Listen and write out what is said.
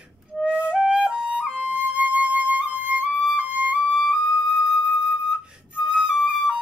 (no speech)